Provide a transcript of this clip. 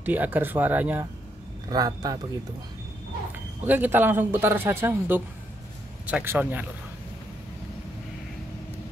Jadi agar suaranya rata begitu. Oke, kita langsung putar saja untuk cek soundnya lur.